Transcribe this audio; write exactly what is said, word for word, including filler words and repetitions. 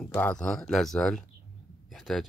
بعضها لا زال يحتاج.